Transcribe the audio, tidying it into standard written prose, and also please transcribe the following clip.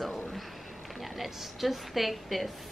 So, yeah, let's just take this.